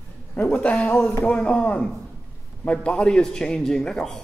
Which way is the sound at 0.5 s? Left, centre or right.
Centre.